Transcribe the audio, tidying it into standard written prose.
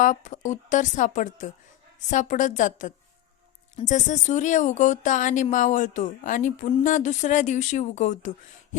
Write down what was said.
उत्तर सापडत जातात. जसं सूर्य उगवतो आणि मावळतो आणि पुन्हा दुसऱ्या दिवशी उगवतो. हे.